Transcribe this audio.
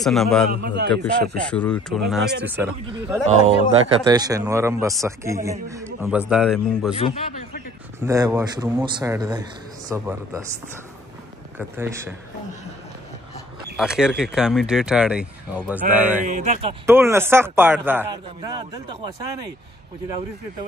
نه بعد ګپې شپې شروع، ټول ناست یو سره. او دا کتای شئ نور هم بس سخت کېږي. نو بس دا دی مونږ به ځو. دا واشرومو سایډ دی، زبردست کتای شئ. اخر کې کامی ډیټ اړی او بس دا دی ټول نه سخت پارټ ده. دا دلته خو اسانه وي، خو چې دا وروسته.